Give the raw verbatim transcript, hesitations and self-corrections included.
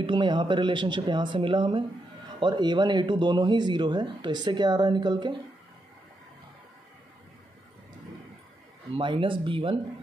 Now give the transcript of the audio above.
To में यहाँ पे रिलेशनशिप यहाँ से मिला हमें, और ए one A to दोनों ही ज़ीरो है, तो इससे क्या आ रहा है निकल के, minus B one.